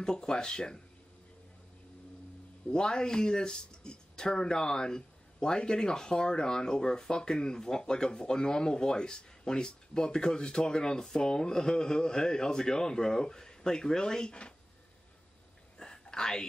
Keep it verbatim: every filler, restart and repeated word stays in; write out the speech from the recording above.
Simple question. Why are you this turned on? Why are you getting a hard on over a fucking, vo- like a, a normal voice when he's, but because he's talking on the phone? Hey, how's it going, bro? Like, really? I...